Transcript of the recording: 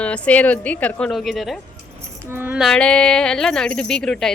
ಸೇರೊದ್ದಿ ಕರ್ಕೊಂಡು ಹೋಗಿದ್ದಾರೆ. ನಾಳೆ ಎಲ್ಲ ನಾಡಿದ್ದು ಬೀಗ್ರೂಟ.